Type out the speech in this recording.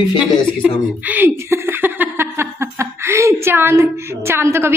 Fail है इसके सामने। चांद, चांद तो कभी।